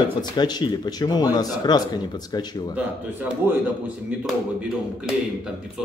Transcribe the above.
Подскочили. Почему у нас краска не подскочила? Да, то есть обои, допустим, метровые берем, клеим там 500.